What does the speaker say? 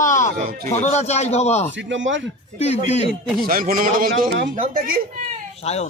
ফটোটা চাই বাবা। Seat number 3 3। Sayan, phone নাম্বারটা বলতো। নামটা কি? সায়ন।